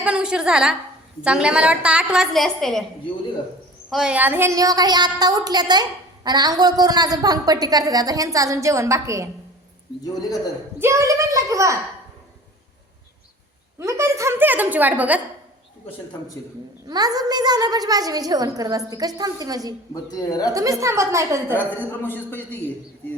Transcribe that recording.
पण उशीर झाला चांगल्या, मला वाटतं 8 वाजले असते. जेवली का? होय, आणि ह्यांनी हो काही आत्ता उठल्यात आहे आणि आंघोळ करून अजून भांगपट्टी करतात. आता ह्यांचं अजून जेवण बाकी आहे. जेवली का तर? जेवली म्हणलं की बा, मी कधी थांबते का तुमची वाट बघत? तू कशाला थांबशील? माझं मी झालं म्हणजे माझी मी जेवण करत असते. कशी थांबते माझी? मग ते रात्री तुम्हीच थांबत नाही कधी तर. रात्री प्रमोशन पैसे दे की. ती.